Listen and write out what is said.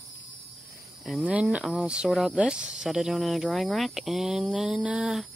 And then I'll sort out this, set it on a drying rack, and then,